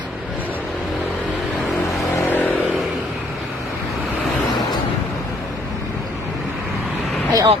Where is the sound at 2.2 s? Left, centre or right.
Left.